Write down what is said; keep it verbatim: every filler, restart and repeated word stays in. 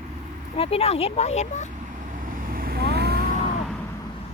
นะพี่น้องเห็นบ่เห็นบ่ ว้าว